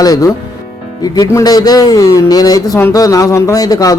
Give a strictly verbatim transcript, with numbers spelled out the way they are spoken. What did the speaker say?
రాలేదు. ఈ ట్రీట్మెంట్ అయితే నేనైతే సొంత నా సొంతం అయితే కాదు.